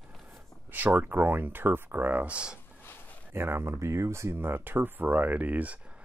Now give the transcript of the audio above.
short growing turf grass, and I'm going to be using the turf varieties.